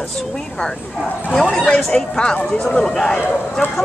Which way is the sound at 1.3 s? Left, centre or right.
Centre.